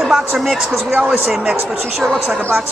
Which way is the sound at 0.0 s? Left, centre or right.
Centre.